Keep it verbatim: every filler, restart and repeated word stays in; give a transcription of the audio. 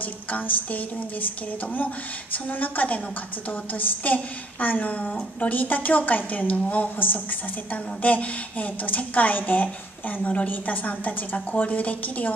実感しているんですけれども、その中での活動としてあのロリータ協会というのを発足させたので、えーと、世界であのロリータさんたちが交流できるよう。